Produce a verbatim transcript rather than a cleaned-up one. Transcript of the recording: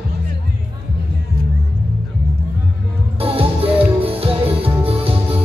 Quero sair.